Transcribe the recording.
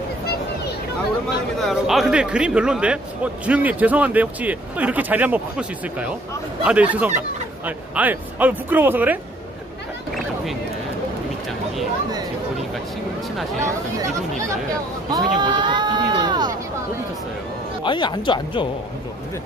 아, 오랜만입니다, 여러분. 아, 근데 그림 별론데? 주영님 죄송한데 혹시 또 이렇게 자리 한번 바꿀 수 있을까요? 아, 네, 죄송합니다. 부끄러워서 그래? 옆에 있는 유미짱이 지금 본인과 친하신 미도님을 이상형 월드컵 1위로 뽑으셨어요. 아니, 안 줘, 안 줘, 안 줘. 근데.